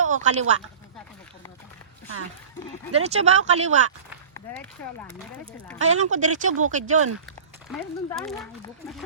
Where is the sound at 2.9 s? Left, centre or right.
Centre.